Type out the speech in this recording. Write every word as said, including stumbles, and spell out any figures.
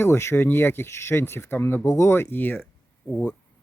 Що ніяких чеченців там не було, і у